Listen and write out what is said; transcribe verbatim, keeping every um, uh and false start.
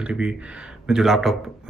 T V with your laptop.